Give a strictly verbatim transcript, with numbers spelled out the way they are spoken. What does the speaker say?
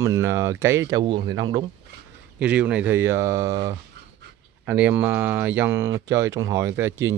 Mình cấy cho vườn thì nó không đúng. Cái rêu này thì anh em dân chơi trong hội người ta chia.